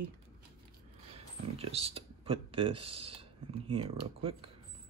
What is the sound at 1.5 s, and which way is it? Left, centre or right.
Speech, centre.